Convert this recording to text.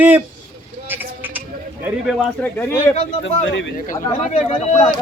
गरीब आहे वासरे, गरीब. गरीब.